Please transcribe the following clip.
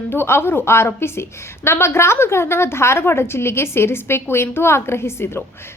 ಎಂದು ಅವರು ಆರೋಪಿಸಿ, ನಮ್ಮ ಗ್ರಾಮಗಳನ್ನು ಧಾರವಾಡ ಜಿಲ್ಲೆಗೆ ಸೇರಿಸಬೇಕು ಎಂದು ಆಗ್ರಹಿಸಿದರು.